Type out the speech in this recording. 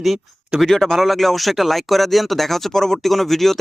তো ভিডিওটা ভালো লাগলে অবশ্যই একটা লাইক করে দিন। তো দেখা হচ্ছে পরবর্তী কোনো ভিডিওতে।